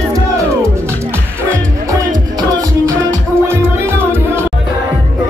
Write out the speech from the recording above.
Go!